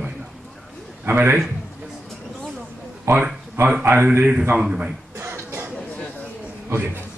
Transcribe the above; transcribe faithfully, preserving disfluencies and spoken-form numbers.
Am I right? Or, or are you ready to come on the mic? Okay.